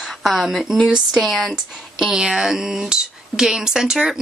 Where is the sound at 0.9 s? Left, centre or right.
Centre.